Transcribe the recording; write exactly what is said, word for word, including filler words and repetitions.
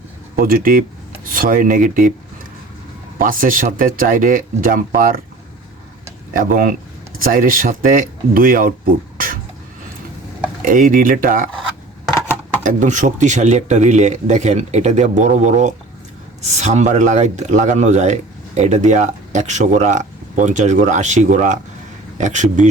Positive, ছয় negative, পাঁচের সাথে চাইরে জাম্পার এবং চাইরের সাথে দুই আউটপুট। এই রিলেটা একদম শক্তিশালী একটা রিলে। দেখেন, এটা দিয়ে বড় বড় সাম্বারে লাগাই লাগানো যায়। এটা দিয়া একশো গোড়া, পঞ্চাশ গোড়া, আশি গোড়া, একশো বিশ।